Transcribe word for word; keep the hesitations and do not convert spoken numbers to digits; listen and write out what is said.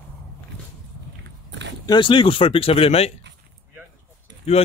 You know, it's legal to throw bricks over there, mate. You own.